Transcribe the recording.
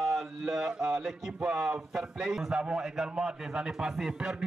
L'équipe Fair Play. Nous avons également des années passées perdu.